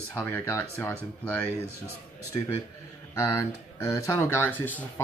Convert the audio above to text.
Having a Galaxy Eyes in play is just stupid. And Eternal Galaxy is just a